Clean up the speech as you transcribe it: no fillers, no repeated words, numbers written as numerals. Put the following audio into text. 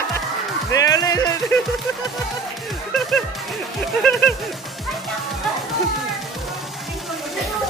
Nearly.